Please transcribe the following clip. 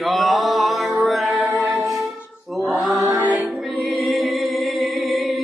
A wretch like me.